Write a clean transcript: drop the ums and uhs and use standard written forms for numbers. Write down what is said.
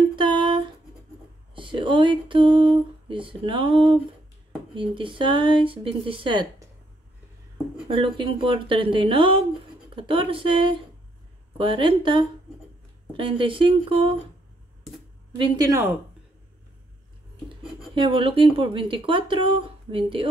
18, 19, 26, 27. We're looking for 39, 14, 40, 35, 29. Here we're looking for 24, 28.